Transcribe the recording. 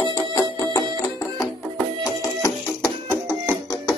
(no speech)